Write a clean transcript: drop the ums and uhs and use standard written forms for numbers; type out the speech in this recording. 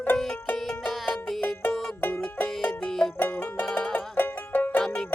কিনা দিব, ঘুরতে দিব না আমি।